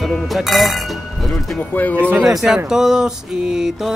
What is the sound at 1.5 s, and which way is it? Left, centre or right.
Speech, left.